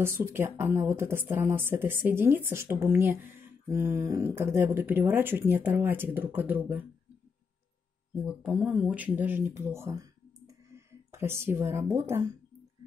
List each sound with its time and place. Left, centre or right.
0.0 s a woman's voice: centre
8.3 s speech: centre